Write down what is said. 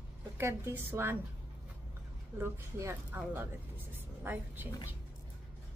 Look at this one. Look here, I love it. This is life changing.